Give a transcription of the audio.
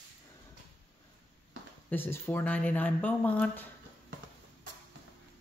This is $4.99 Beaumont.